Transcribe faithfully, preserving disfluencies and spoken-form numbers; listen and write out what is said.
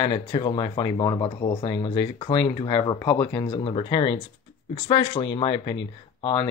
Kind of tickled my funny bone about the whole thing was they claim to have Republicans and libertarians, especially in my opinion, on